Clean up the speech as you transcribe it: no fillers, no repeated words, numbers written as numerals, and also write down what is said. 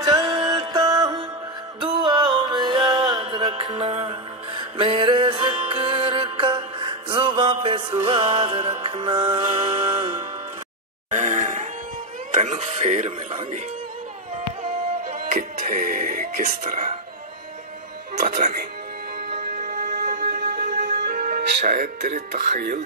चलता हूँ, दुआओं में याद रखना, मेरे जिक्र का जुबां पे स्वाद रखना। मैं तैनू फेर मिलांगी, कित्थे किस तरह पता नहीं, शायद तेरे तखय्युल।